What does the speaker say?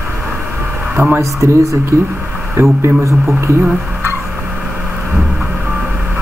Tá mais 13 aqui. Eu upei mais um pouquinho, né?